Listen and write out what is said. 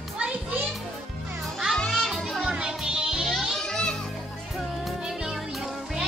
What is it?